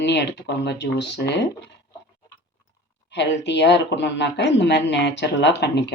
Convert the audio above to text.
எடுத்துக்கோங்க ஜூஸு. ஹெல்த்தியாக இருக்கணுன்னாக்கா இந்த மாதிரி நேச்சுரலாக பண்ணிக்கோங்க.